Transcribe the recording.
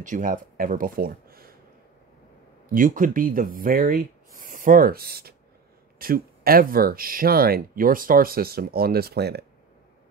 You have ever before. You could be the very first to ever shine your star system on this planet.